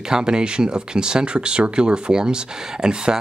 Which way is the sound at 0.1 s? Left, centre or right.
Right.